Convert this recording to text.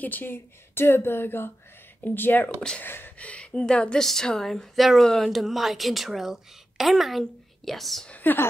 Pikachu, Durrr Burger, and Gerald. Now this time, they're all under my control. And mine. Yes.